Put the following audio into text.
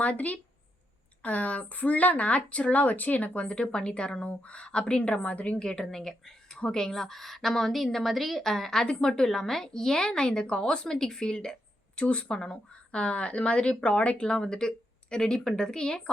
மாதிரி ஃபுல்லாக நேச்சுரலாக வச்சு எனக்கு வந்துட்டு பண்ணி தரணும் அப்படின்ற மாதிரியும் கேட்டிருந்தீங்க. ஓகேங்களா? நம்ம வந்து இந்த மாதிரி அதுக்கு மட்டும் இல்லாமல் ஏன் நான் இந்த cosmetic field choose பண்ணணும், இந்த மாதிரி ப்ராடக்ட்லாம் வந்துட்டு ரெடி பண்ணுறதுக்கு ஏன்